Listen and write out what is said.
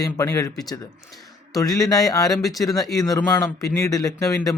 പണി കഴിപ്പിച്ചത്. തൊഴിലിനായി ആരംഭിച്ചിരുന്ന ഈ നിർമ്മാണം പിന്നീട് ലക്നൗവിന്റെ.